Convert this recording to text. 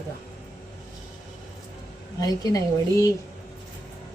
आहे की नाही वडी?